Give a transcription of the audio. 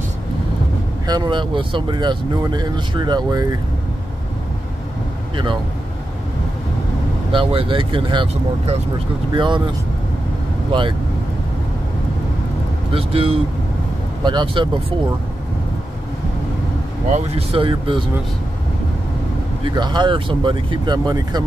Handle that with somebody that's new in the industry. That way, you know, that way they can have some more customers. Because to be honest, like, this dude, like I've said before, why would you sell your business? You could hire somebody, keep that money coming.